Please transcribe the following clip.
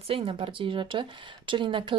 Bardziej rzeczy, czyli naklejki.